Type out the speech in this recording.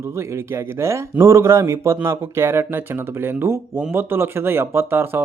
ಇಳಿಕೆಯಾಗಿದೆ. 100 ಗ್ರಾಂ 24 ಕ್ಯಾರೆಟ್ನ ಚಿನ್ನದ ಬೆಲೆ ಎಂದು 9,76,000.